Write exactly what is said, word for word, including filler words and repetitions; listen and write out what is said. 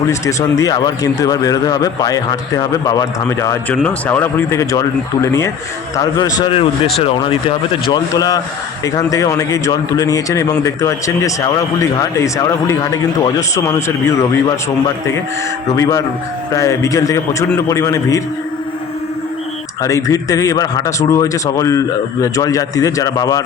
Station দিয়ে আবার কিন্তু এবার বেরোতে হবে, পায়ে হাঁটতে হবে বাবার ধামে যাওয়ার জন্য। শেওড়াফুলি থেকে জল তুলে নিয়ে তারকেশ্বরের উদ্দেশ্যে রওনা দিতে হবে। তো জল তোলা এখান থেকে অনেকেই জল তুলে নিয়েছেন এবং দেখতে পাচ্ছেন যে শেওড়াফুলি ঘাট, এই শেওড়াফুলি ঘাটে কিন্তু অজস্র মানুষের ভিড় রবিবার সোমবার থেকে, রবিবার প্রায় বিকেল থেকে প্রচণ্ড পরিমাণে ভিড়। আর এই ভিড় থেকেই এবার হাঁটা শুরু হয়েছে সকল জলযাত্রীদের যারা বাবার।